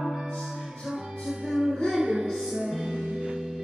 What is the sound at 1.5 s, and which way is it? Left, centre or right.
Music, centre.